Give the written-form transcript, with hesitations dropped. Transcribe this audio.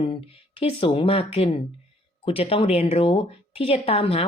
ที่สูงมากขึ้น คุณจะต้องเรียนรู้ที่จะตามหา